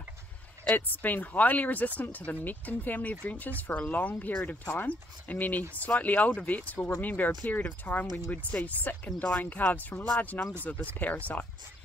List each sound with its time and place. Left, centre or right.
0.7 s speech: left